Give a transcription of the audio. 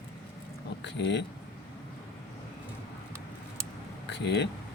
Okay.